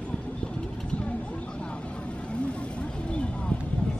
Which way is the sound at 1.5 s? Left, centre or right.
Left.